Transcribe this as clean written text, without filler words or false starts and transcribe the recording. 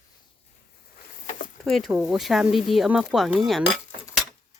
ถ้วยโถโอชามดีๆ เอามาขว้างนี่หยังนี่